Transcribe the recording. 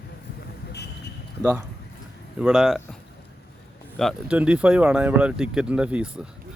ഇതാ ഇവിടെ 25 ആണ് ഇവിടെ ടിക്കറ്റിന്റെ ഫീസ്.